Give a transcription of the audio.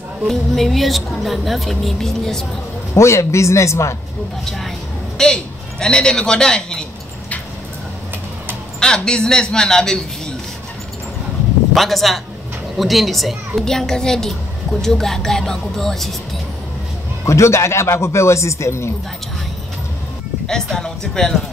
Mewie school na afei meyɛ business man. Woyɛ business man? Hey, ɛnɛ de mekɔda ahene. A business man na abɛ me fie. Wankasa wo din de sɛn? Wo din ankasa de Kojo Gaagaa baako pɛ wɔ system. Kojo Gaagaa baako pɛ wɔ system ni. Esther na wote pɛ no.